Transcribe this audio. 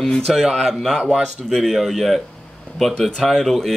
I'm gonna tell y'all I have not watched the video yet, but the title